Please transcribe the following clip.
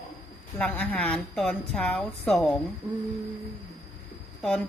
หลังอาหารตอนเช้าสอง ตอน